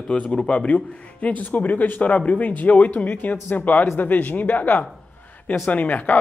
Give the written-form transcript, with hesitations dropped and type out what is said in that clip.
Do Grupo Abril, a gente descobriu que a editora Abril vendia 8.500 exemplares da Vejinha em BH. Pensando em mercado,